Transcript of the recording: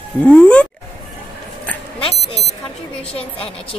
Next is contributions and achievements.